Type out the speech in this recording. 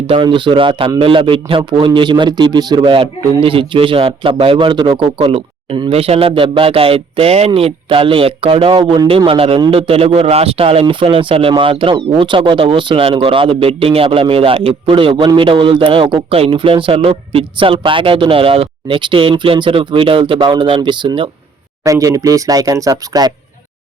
ఇద్దామని చూస్తురా. తమ్మిళ్ళ పెట్టినా ఫోన్ చేసి మరి తీపిస్తురు భయ్. అట్టుంది సిచ్యువేషన్, అట్లా భయపడుతురు ఒక్కొక్కరు. అన్వేషణ దెబ్బకైతే నీ తల్లి ఎక్కడో ఉండి మన రెండు తెలుగు రాష్ట్రాల ఇన్ఫ్లుయెన్సర్లు మాత్రం ఊచకోత ఊస్తున్నాయి అనుకో రాదు. బెట్టింగ్ యాప్ల మీద ఎప్పుడు ఎవరి మీద వదులుతానే ఒక్కొక్క ఇన్ఫ్లుయెన్సర్లు పిచ్చలు ప్యాక్ అవుతున్నారు రాదు. Next influencer video వదిలితే బాగుంటుంది అనిపిస్తుంది. చేయండి. Please like and subscribe.